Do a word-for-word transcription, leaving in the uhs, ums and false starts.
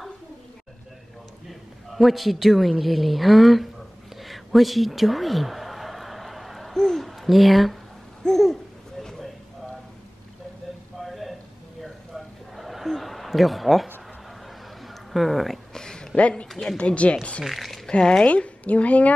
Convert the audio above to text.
What you doing, Lily, huh? What you doing? Yeah. Yeah. All right. Let me get the Jackson, okay? You hang on.